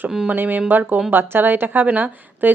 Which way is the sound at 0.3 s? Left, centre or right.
Right.